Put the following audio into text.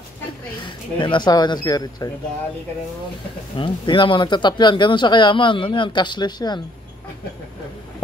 Yan asawa niya si Kuya Richard. Nadali ka na naman. Hmm? Tingnan mo, nagtatap yan. Ganun siya kayaman. Ano yan? Cashless yan.